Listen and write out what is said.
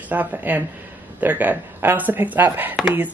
Stuff, and they're good. I also picked up these.